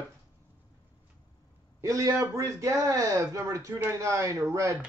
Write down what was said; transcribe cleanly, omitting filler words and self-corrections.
Ilya Bryzgalov, number 299, red